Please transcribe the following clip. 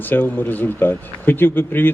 Кінцевому результаті. Хотів би привітати.